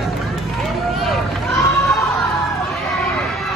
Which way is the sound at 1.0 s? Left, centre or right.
Centre.